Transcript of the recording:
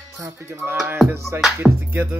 Time for your mind, it's like get it together.